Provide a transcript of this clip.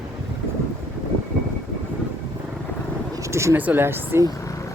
স্টেশনে চলে আসছি।